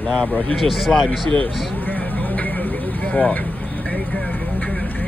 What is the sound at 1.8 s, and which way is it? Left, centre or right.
Vehicle, left.